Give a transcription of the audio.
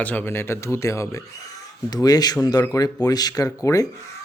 হবে না, এটা ধুতে হবে। ধুয়ে সুন্দর করে পরিষ্কার করে।